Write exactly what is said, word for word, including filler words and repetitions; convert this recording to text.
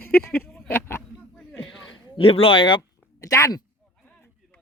เรียบร้อยครับ อาจารย์